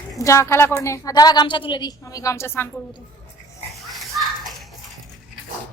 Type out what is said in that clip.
যা খেলা করে নে। আর দাঁড়া, গামছা তুলে দিই, আমি গামছা স্নান করবো তো।